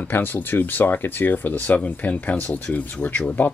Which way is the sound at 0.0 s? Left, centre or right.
Left.